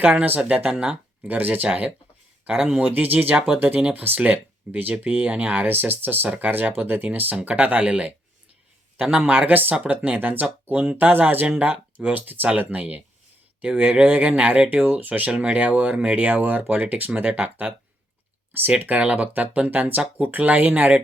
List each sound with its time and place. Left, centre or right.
0.0 s speech: right
1.3 s speech: right
2.5 s speech: centre
2.8 s speech: right
5.6 s speech: right
10.9 s speech: right
18.7 s speech: right
19.1 s speech: right